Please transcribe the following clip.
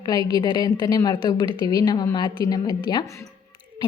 ಮಕ್ಕಳಾಗಿದ್ದಾರೆ ಅಂತಲೇ ಮರ್ತೋಗ್ಬಿಡ್ತೀವಿ ನಮ್ಮ ಮಾತಿನ ಮಧ್ಯ.